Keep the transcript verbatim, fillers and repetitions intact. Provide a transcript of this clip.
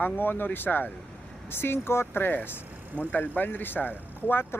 Angono Rizal. five tres, Montalban Rizal. four.